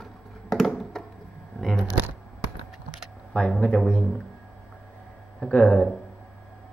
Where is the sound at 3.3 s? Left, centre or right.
Centre.